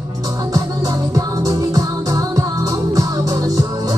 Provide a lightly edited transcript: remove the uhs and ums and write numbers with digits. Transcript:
I never let me down, baby, down, down, down. Now I'm gonna show you.